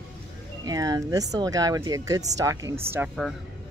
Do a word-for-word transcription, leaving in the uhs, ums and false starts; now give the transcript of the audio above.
And this little guy would be a good stocking stuffer.